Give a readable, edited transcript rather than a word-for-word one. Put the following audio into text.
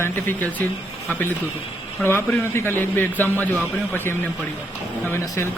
Scientific LC આપી લીધું હતું, પણ વાપર્યું નથી. ખાલી એક બે એક્ઝામમાં જ વાપર્યું, પછી એમને એમ પડ્યું. હવે એને સેલ.